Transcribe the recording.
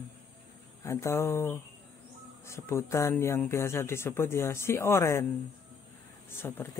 atau sebutan yang biasa disebut ya si oren. Seperti.